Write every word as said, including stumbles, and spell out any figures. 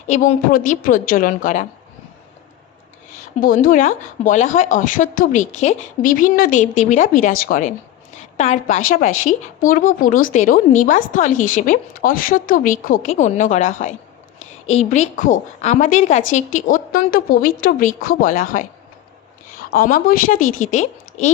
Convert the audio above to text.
এবং প্রদীপ প্রজ্বলন করা। বন্ধুরা, বলা হয় অশ্বত্থ বৃক্ষে বিভিন্ন দেবদেবীরা বিরাজ করেন। তার পাশাপাশি পূর্বপুরুষদেরও নিবাসস্থল হিসেবে অশ্বত্থ বৃক্ষকে গণ্য করা হয়। এই বৃক্ষ আমাদের কাছে একটি অত্যন্ত পবিত্র বৃক্ষ বলা হয়। অমাবস্যা তিথিতে এই।